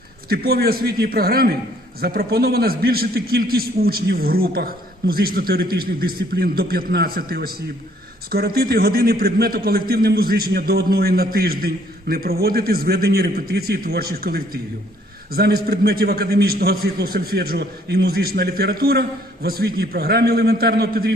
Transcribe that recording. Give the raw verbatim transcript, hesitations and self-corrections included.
В типовій освітній програмі запропоновано збільшити кількість учнів в групах музично-теоретичних дисциплін до п'ятнадцяти осіб, скоротити години предмету колективне музичення до одної на тиждень, не проводити зведені репетиції творчих колективів. Замість предметів академічного циклу сольфеджіо і музична література в освітній програмі елементарного підрівня.